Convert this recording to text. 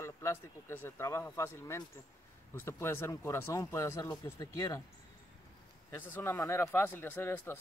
El plástico que se trabaja fácilmente. Usted puede hacer un corazón, puede hacer lo que usted quiera. Esta es una manera fácil de hacer estas.